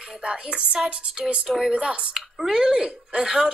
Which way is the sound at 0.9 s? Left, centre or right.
Right.